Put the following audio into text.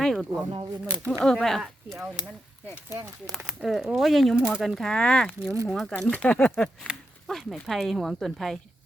อวบ เอาหนออื่นมา เออไปเอา ที่เอานี่มันแทรกแซงคือเนาะ ๆเออโอ้ยอย่าหยุมหัวกันค่ะหยุมหัวกันค่ะโอ้ยไม้ไผ่ห่วงต้นไผ่